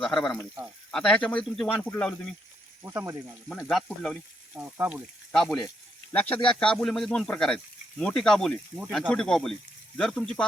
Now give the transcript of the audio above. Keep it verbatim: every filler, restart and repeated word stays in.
हरभरामध्ये. हा. आता ह्याच्यामध्ये तुमचे वाण कुठं लावले तुम्ही? ऊसामध्ये माझं. म्हणजे जात कुठं लावली? अं, काबुले. काबुली आहे. लक्षात घ्या, काबुलीमध्ये दोन प्रकार आहेत, मोठी काबुली मोठी आणि छोटी काबुली. जर तुमची.